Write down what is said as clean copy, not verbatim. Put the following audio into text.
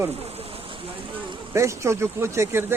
5 çocuklu çekirdek.